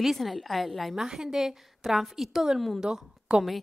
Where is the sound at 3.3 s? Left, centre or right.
Right.